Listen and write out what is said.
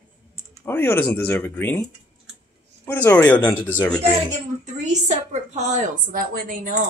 Oreo doesn't deserve a greenie. What has Oreo done to deserve a greenie? You gotta give them 3 separate piles so that way they know.